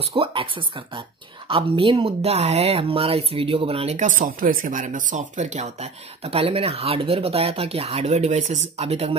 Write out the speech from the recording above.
उसको एक्सेस करता है। अब मेन मुद्दा है हमारा इस वीडियो को बनाने का सॉफ्टवेयर के बारे में। सॉफ्टवेयर क्या होता है? तो पहले मैंने हार्डवेयर बताया था कि हार्डवेयर डिवाइसेस अभी तक।